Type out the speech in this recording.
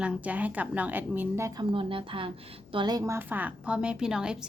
ลังใจให้กับน้องแอดมินได้คำนวณแนวทางตัวเลขมาฝากพ่อแม่พี่น้อง FC